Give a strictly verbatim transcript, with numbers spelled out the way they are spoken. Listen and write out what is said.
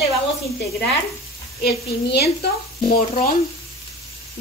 Le vamos a integrar el pimiento morrón.